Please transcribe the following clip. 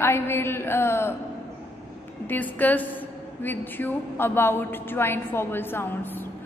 I will discuss with you about joint vowel sounds.